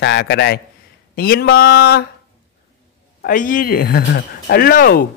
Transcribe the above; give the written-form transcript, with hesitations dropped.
າກໍໄດ້ ໄດ້ຍິນບໍ່? ໄອ້ ຮັລໂຫຼ.